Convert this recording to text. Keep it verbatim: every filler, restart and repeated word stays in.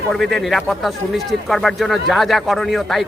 কর্মীদের নিরাপত্তা সুনিশ্চিত করবার জন্য যা যা করণীয় তাই।